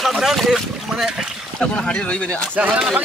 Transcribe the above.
ସାବଧାନ, ମାନେ ହାଡ଼ି ରହିବେନି।